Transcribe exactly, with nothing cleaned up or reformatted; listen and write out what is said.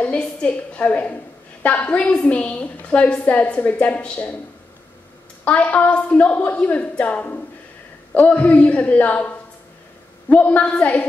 Holistic poem that brings me closer to redemption. I ask not what you have done or who you have loved. What matter if